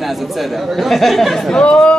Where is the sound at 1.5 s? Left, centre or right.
Left.